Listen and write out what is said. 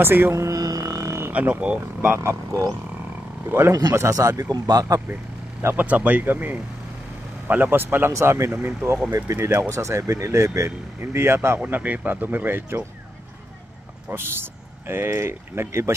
Kasi yung ano ko, backup ko, hindi ko alam kung masasabi kong backup eh. Dapat sabay kami. Palabas pa lang sa amin, huminto ako, may binili ako sa 7-Eleven. Hindi yata ako nakita, dumiretso. Tapos, eh, nag-iba.